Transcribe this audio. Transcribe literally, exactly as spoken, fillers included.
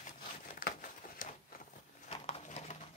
(no speech)